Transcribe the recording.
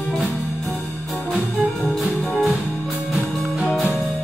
(no speech)